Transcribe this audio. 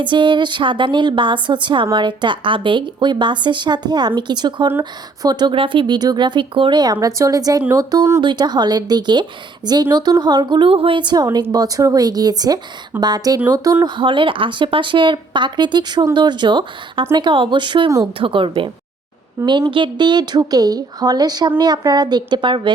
কলেজের সাদা নীল বাস হচ্ছে আমার একটা আবেগ। ওই বাসের সাথে আমি কিছুক্ষণ ফটোগ্রাফি ভিডিওগ্রাফি করে আমরা চলে যাই নতুন দুইটা হলের দিকে। যেই নতুন হলগুলোও হয়েছে অনেক বছর হয়ে গিয়েছে, বাট এই নতুন হলের আশেপাশের প্রাকৃতিক সৌন্দর্য আপনাকে অবশ্যই মুগ্ধ করবে। মেন গেট দিয়ে ঢুকেই হলের সামনে আপনারা দেখতে পারবেন।